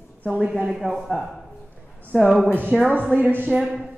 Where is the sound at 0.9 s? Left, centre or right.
Centre.